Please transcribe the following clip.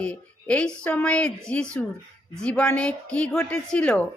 এই সময়ে যিশুর জীবনে কি ঘটেছিল?